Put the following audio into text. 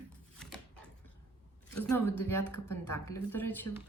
Знову дев'ятка пентаклів, до речі.